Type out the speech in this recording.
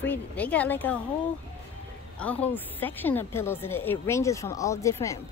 They got like a whole section of pillows, and it ranges from all different